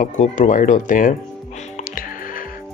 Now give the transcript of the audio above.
आपको प्रोवाइड होते हैं।